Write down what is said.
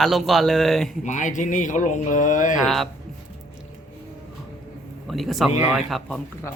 ลงก่อนเลย ไม้ที่นี่เขาลงเลย ครับ วันนี้ก็200ครับ พร้อมกรอบ